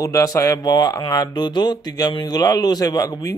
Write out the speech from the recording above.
Udah saya bawa ngadu tuh 3 minggu lalu saya bawa ke.